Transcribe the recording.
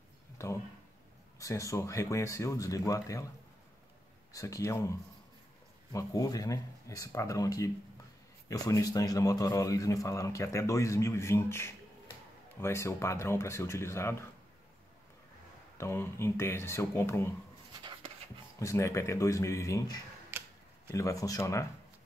Então, o sensor reconheceu, desligou a tela. Isso aqui é uma cover, né? Esse padrão aqui, eu fui no stand da Motorola, eles me falaram que até 2020 vai ser o padrão para ser utilizado. Então, em tese, se eu compro um Snap até 2020, ele vai funcionar.